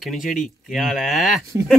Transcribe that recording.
किन्नी छेड़ी, केह् हाल ऐ?